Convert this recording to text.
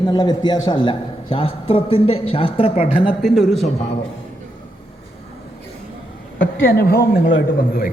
എന്നുള്ള വ്യത്യാസമല്ല, ശാസ്ത്ര പഠനത്തിന്റെ ഒരു സ്വഭാവം. ഒറ്റ അനുഭവം നിങ്ങളുമായിട്ട് പങ്കുവയ്ക്കാം.